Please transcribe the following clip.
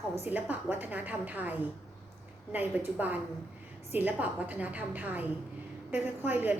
ของศิลปวัฒนธรรมไทย ในปัจจุบัน ศิลปวัฒนธรรมไทย ได้ค่อยๆเลือน